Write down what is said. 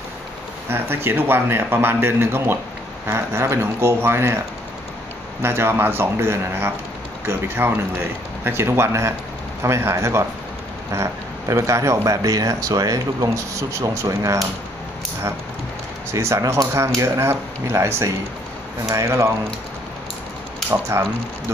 ถ้าเขียนทุกวันเนี่ยประมาณเดือนหนึ่งก็หมดนะฮะแต่ถ้าเป็นของ Gold Point เนี่ย น่าจะประมาณ 2 เดือนนะครับ เกือบอีกเท่าหนึ่งเลย ถ้าเขียนทุกวันนะฮะถ้าไม่หายซะก่อน นะฮะเป็นปากกาที่ออกแบบดีนะฮะสวยรูปทรงสวยงาม นะครับ สีสันก็ค่อนข้างเยอะนะครับ มีหลายสี ยังไงก็ลอง สอบถามดู